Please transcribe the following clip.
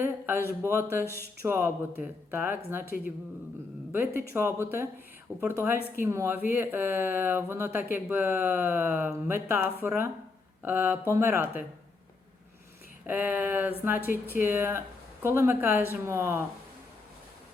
As botas чоботи. Так, значить, бити чоботи у португальській мові, воно так якби метафора помирати. Значить, коли ми кажемо